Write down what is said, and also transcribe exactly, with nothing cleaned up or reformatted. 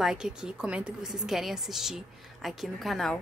Like aqui, comenta o que vocês querem assistir aqui no canal.